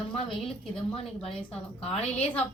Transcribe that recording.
அம்மா வெயிலுக்கு இதமா இன்னைக்கு பழைய சாதம் காலையிலேயே.